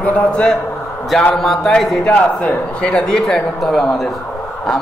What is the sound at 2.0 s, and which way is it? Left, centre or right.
Speech, left.